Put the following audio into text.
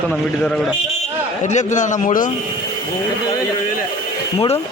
వీటి ధర కూడా ఎట్లా చెప్తున్నా? మూడు మూడు.